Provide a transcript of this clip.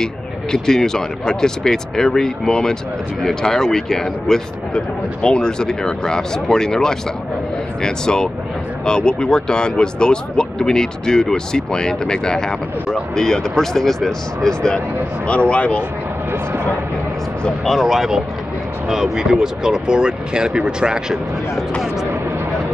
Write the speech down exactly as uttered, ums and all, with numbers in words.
Continues on. It participates every moment through the entire weekend with the owners of the aircraft, supporting their lifestyle. And so uh, what we worked on was those, what do we need to do to a seaplane to make that happen? Well, the, uh, the first thing is this, is that on arrival, so on arrival, uh, we do what's called a forward canopy retraction.